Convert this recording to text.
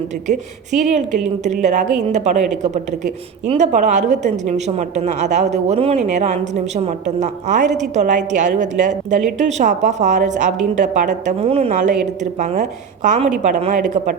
இருக்கு. Serial killing த்ரில்லராக இந்த படம் எடுக்கப்பட்டிருக்கு. இந்த படம் 65 நிமிஷம் மட்டும்தான். அதாவது 1 மணி நேரம் 5 நிமிஷம் மட்டும்தான். 1960இல் the little shop of horrors அப்படின்ற படத்தை 3 நாளில் எடுத்திருப்பாங்க. காமெடி படமாக எடுக்கப்பட்ட.